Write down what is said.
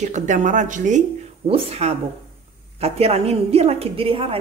قدام راجلي وصحابو، قالت لي راني ندير راكي ديريها.